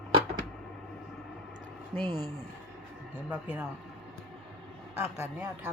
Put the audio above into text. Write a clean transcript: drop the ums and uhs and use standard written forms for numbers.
นี่ เห็นบ่พี่น้อง เอากะแนวทับ